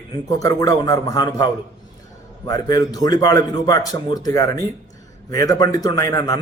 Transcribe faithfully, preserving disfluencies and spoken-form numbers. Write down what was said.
ఇంకొకరు కూడా ఉన్నారు మహానుభావులు. వారి పేరు ధూళిపాళ విరూపాక్షమూర్తి గారని. వేద పండితుడైన నన్ను.